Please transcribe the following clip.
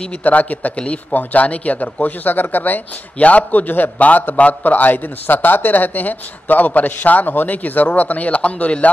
भी तरह की तकलीफ़ पहुंचाने की अगर कोशिश अगर कर रहे हैं या आपको जो है बात बात पर आए दिन सताते रहते हैं, तो अब परेशान होने की ज़रूरत नहीं। अल्हम्दुलिल्लाह।